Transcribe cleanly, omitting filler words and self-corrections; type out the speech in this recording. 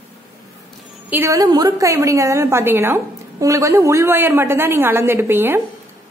இது வந்து முறுக்கு கைப்பிடிங்கிறதுனால பார்த்தீங்கன்னா உங்களுக்கு வந்து உள் ஒயர் மட்டும் தான் நீங்கள் அளந்து எடுப்பீங்க.